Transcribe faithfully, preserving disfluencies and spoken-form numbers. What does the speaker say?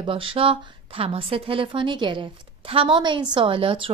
با شاه تماس تلفنی گرفت؟ تمام این سوالات رو.